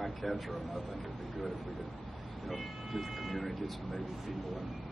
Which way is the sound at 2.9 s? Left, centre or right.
Centre.